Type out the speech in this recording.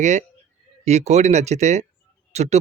అలాగే ఈ కోడి నచ్చితే చుట్టూ.